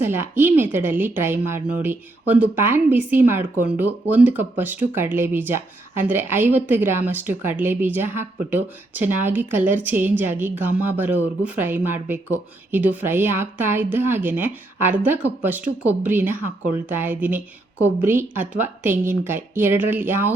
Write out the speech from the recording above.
ಸಲ ಈ ಮೆಥಡಲ್ಲಿ ಟ್ರೈ ಮಾಡಿ ನೋಡಿ. ಒಂದು ಪ್ಯಾನ್ ಬಿಸಿ ಮಾಡಿಕೊಂಡು 1 ಕಪ್ಪಷ್ಟು ಕಡಲೆ ಬೀಜ, ಅಂದರೆ 50 ಗ್ರಾಮಷ್ಟು ಕಡಲೆ ಬೀಜ ಹಾಕ್ಬಿಟ್ಟು ಚೆನ್ನಾಗಿ ಕಲರ್ ಚೇಂಜ್ ಆಗಿ ಘಮ ಬರೋವರೆಗೂ ಫ್ರೈ ಮಾಡಬೇಕು. ಇದು ಫ್ರೈ ಆಗ್ತಾ ಇದ್ದ ಹಾಗೆಯೇ ಅರ್ಧ ಕಪ್ಪಷ್ಟು ಕೊಬ್ಬರಿನ ಹಾಕ್ಕೊಳ್ತಾ ಇದ್ದೀನಿ. ಕೊಬ್ಬರಿ ಅಥವಾ ತೆಂಗಿನಕಾಯಿ ಎರಡರಲ್ಲಿ ಯಾವ.